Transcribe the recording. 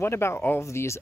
What about all of these